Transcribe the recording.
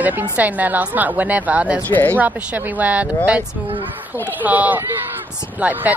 They've been staying there last night, whenever, and there's rubbish everywhere. The beds were all pulled apart, like bed.